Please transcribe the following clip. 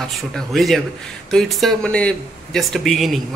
700টা হয়ে যাবে। তো it's a মানে just a beginning.